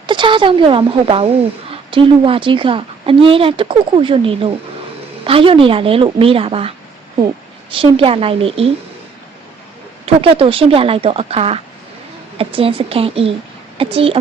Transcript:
တခြားအကြောင်းပြောတာမဟုတ်ပါဘူး။ဒီလူဝါကြီးကအမြဲတမ်းတစ်ခုခုရွတ်နေလို့ဘာရွတ်နေတာလဲလို့မေးတာပါဟုရှင်းပြလိုက်လေ၏။ထိုကဲ့သို့ရှင်းပြလိုက်သောအခါအကျဉ်းစခန်း၏အကြီး